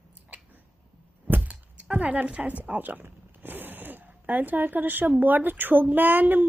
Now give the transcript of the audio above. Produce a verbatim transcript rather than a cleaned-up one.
Onlardan bir tanesi alacağım. Evet arkadaşlar, bu arada çok beğendim.